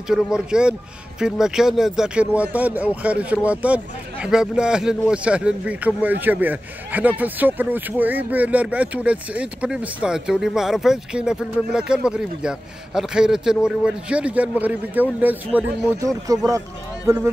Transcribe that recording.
المرجان في المكان داخل الوطن أو خارج الوطن. حبابنا أهلا وسهلا بكم جميعا. حنا في السوق الأسبوعي بالاربعاء ولاد سعيد قريب سطات، واللي ما عرفهاش كاينه في المملكة المغربية. الخيرات تنوريوها الجالية المغربية والناس مالين المدن الكبرى.